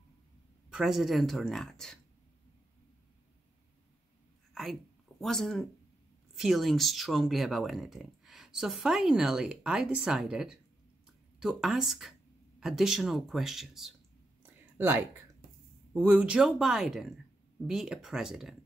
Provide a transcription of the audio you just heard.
President or not. I wasn't feeling strongly about anything. So finally, I decided to ask additional questions like, will Joe Biden be a president?